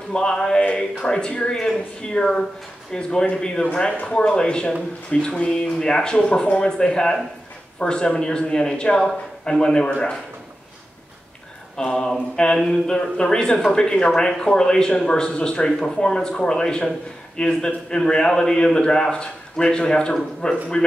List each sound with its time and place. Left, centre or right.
0.1 s speech: centre
11.7 s speech: centre